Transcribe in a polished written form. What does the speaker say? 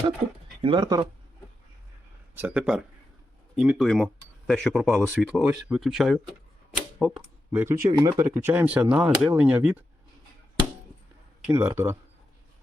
Розетку інвертора. Все, тепер імітуємо те, що пропало світло. Ось, виключаю. Оп, виключив. І ми переключаємося на живлення від інвертора.